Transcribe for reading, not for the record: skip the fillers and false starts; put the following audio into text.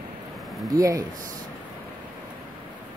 Yes.